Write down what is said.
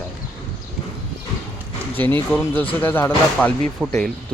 आहे, जेणेकरून जसं त्या झाडाला पालवी फुटेल.